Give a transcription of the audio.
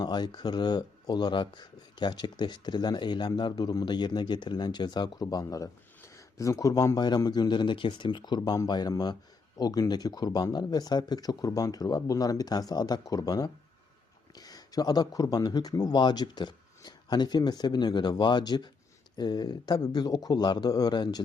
Aykırı olarak gerçekleştirilen eylemler durumunda yerine getirilen ceza kurbanları. Bizim Kurban Bayramı günlerinde kestiğimiz Kurban Bayramı, o gündeki kurbanlar vesaire pek çok kurban türü var. Bunların bir tanesi adak kurbanı. Şimdi adak kurbanının hükmü vaciptir. Hanefi mezhebine göre vacip. Tabii biz okullarda öğrenciler